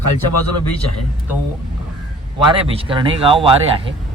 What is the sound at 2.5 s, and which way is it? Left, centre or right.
Speech, centre.